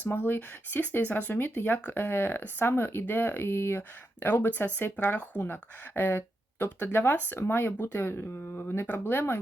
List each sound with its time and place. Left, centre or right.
0.0 s speech: left